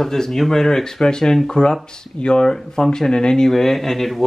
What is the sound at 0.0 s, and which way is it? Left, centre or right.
Speech, centre.